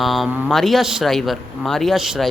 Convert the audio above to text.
Maria Shriver.